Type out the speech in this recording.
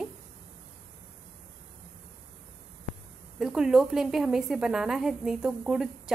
बिल्कुल low flame पे हमें इसे बनाना है, नहीं तो गुड़